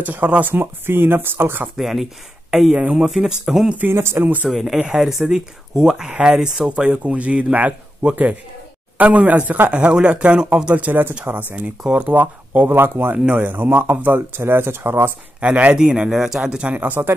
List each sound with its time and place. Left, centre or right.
0.0 s speech: right
1.8 s speech: centre
3.9 s speech: right
4.5 s speech: centre; by 11.1 s right
11.5 s speech: centre
12.1 s speech: right
13.1 s speech: right
15.4 s speech: right
15.8 s speech: centre